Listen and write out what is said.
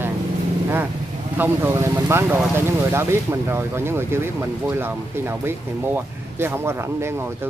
Ha. Thông thường này mình bán đồ cho những người đã biết mình rồi, còn những người chưa biết mình vui lòng khi nào biết thì mua, chứ không có rảnh để ngồi tư.